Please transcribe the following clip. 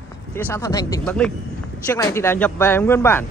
Thị xã Thuận Thành, tỉnh Bắc Ninh. Chiếc này thì là nhập về nguyên bản.